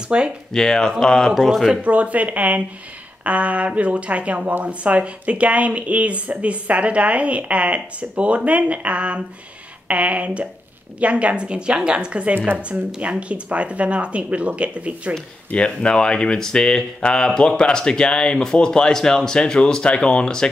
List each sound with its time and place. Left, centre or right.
0.1 s speech: right
0.5 s speech: centre
1.4 s speech: centre
1.8 s speech: right
15.1 s speech: left